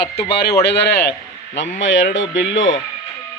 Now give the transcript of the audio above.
10 ಬಾರಿ ಹೊಡೆದರೆ ನಮ್ಮ ಎರಡು ಬಿಲ್ಲು.